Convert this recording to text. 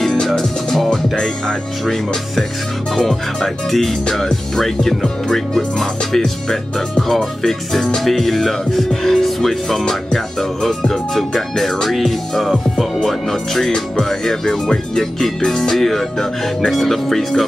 Lust. All day I dream of sex, corn, Adidas. Breaking a brick with my fist, bet the car fix it, Felux. Switch from I got the hookup to got that re-up. Fuck what no tree, but heavyweight, you keep it sealed up. Next to the freeze cup.